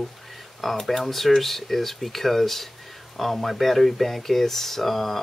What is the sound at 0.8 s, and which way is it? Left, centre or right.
Speech, centre.